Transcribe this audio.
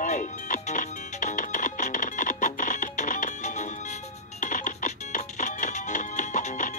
Right.